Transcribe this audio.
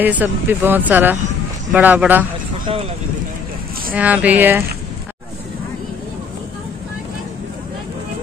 ये सब भी बहुत सारा बड़ा बड़ा यहाँ भी है।